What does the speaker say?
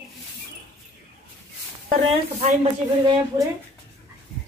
कर रहे हैं सफाई में बच्चे भिड़ गए हैं पूरे।